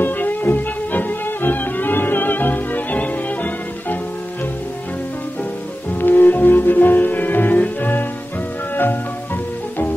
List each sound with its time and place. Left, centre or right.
0.0 s music: left
5.9 s music: left